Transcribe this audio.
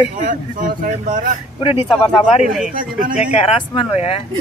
Soal sayembara. Udah disabar-sabarin nih. Yang kayak Rasman lo ya.